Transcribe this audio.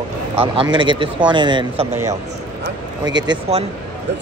I'm gonna get this one and then something else. Huh? I'm gonna get this one.